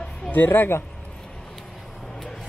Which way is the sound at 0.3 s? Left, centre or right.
Left.